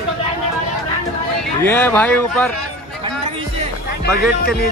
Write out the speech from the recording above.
ये भाई ऊपर बकेट के नीचे।